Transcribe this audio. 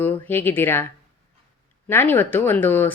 ಹೇಗಿದ್ದೀರಾ? ನಾನಿವತ್ತು ಒಂದು